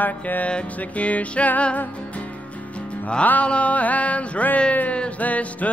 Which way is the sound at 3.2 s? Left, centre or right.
Left.